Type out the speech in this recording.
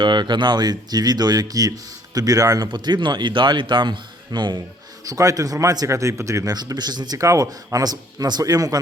Канали, ті відео, які тобі реально потрібно, і далі там, ну, шукай ту інформацію, яка тобі потрібна. Якщо тобі щось не цікаво, а на своєму каналі.